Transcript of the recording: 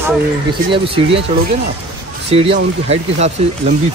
इसलिए अभी सीढ़ियाँ चढ़ोगे ना, सीढ़ियाँ उनकी हाइट के हिसाब से लंबी।